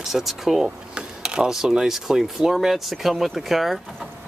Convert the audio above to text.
That's cool. Also nice clean floor mats to come with the car.